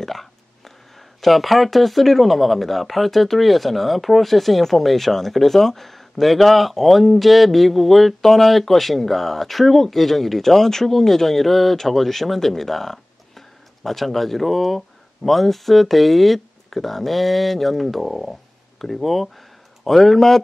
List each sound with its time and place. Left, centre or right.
0.0 s speech: centre